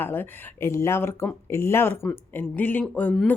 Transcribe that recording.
എല്ലാവർക്കും എന്തില്ലെങ്കിൽ ഒന്ന്.